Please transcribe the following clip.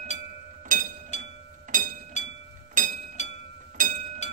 (no speech)